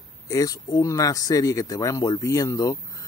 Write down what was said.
Es una serie que te va envolviendo.